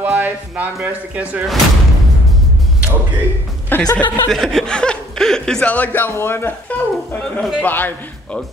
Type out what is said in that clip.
Wife, not embarrassed to kiss her. Okay. He sounded like that one. Okay. Vine.